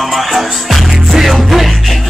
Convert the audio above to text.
My house. Till.